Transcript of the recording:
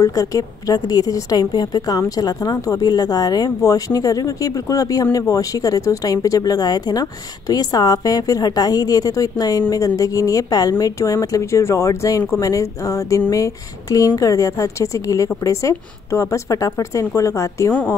करके रख दिए थे जिस टाइम पे यहाँ पे काम चला था ना, तो अभी लगा रहे हैं। वॉश नहीं कर रही हूँ क्योंकि बिल्कुल अभी हमने वॉश ही करे थे उस टाइम पे जब लगाए थे ना, तो ये साफ़ हैं, फिर हटा ही दिए थे, तो इतना इनमें गंदगी नहीं है। पैलमेट जो है, मतलब जो रॉड्स हैं, इनको मैंने दिन में क्लीन कर दिया था अच्छे से गीले कपड़े से। तो अब बस फटाफट से इनको लगाती हूँ।